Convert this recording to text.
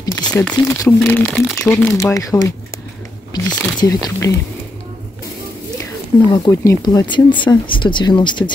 59 рублей и черный байховый 59 рублей. Новогодние полотенца 199.